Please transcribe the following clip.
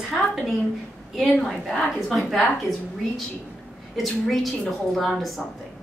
Happening in my back is my back is reaching. It's reaching to hold on to something.